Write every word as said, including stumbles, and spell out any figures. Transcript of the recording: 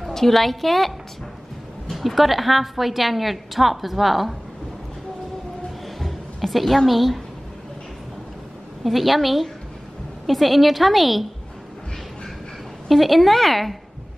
Do you like it? You've got it halfway down your top as well. Is it yummy? Is it yummy? Is it in your tummy? Is it in there?